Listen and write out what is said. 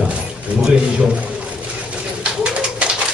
吴正义兄。